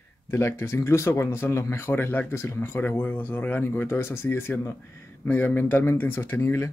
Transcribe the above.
de lácteos. Incluso cuando son los mejores lácteos y los mejores huevos orgánicos y todo eso sigue siendo medioambientalmente insostenible.